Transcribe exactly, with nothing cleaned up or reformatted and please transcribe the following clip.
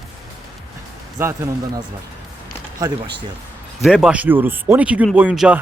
Zaten ondan az var. Hadi başlayalım. Ve başlıyoruz. on iki gün boyunca.